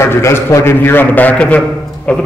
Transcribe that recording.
Charger does plug in here on the back of the